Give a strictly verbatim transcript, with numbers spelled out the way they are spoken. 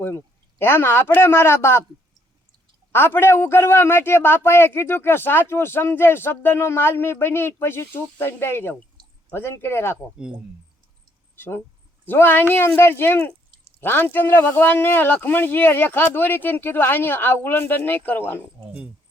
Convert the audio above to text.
એમ આપણે મારા બાપ આપણે ઉગરવા માટે બાપાએ કીધું કે સાચું સમજે શબ્દનો માલમી બની પછી ચૂપ થઈને બેહી રહેવું, ભજન કરી રાખો. શું જો આની અંદર જેમ રામચંદ્ર ભગવાનને લક્ષ્મણજીએ રેખા દોરી હતી ને કીધું આની આ ઉલ્લંઘન નહીં કરવાનું.